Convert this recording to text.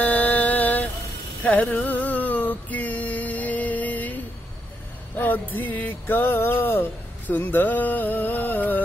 ଠାରୁ କି ଅଧିକ ସୁନ୍ଦର।